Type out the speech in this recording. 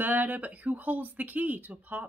Murder, but who holds the key to apartment?